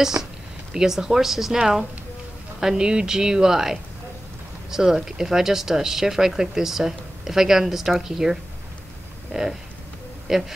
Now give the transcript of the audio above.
This, because the horse is now a new GUI. So look, if I just shift right click this, if I get on this donkey here, yeah.